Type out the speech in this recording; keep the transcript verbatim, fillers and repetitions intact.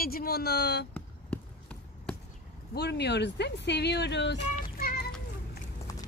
Anneciğim onu. Vurmuyoruz değil mi? Seviyoruz.